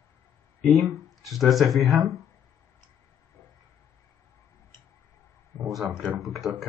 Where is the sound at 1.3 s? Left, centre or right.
Centre.